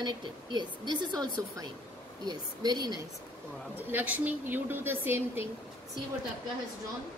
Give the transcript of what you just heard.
Connected. Yes, this is also fine. Yes, very nice. Wow. Lakshmi, you do the same thing. See what Akka has drawn.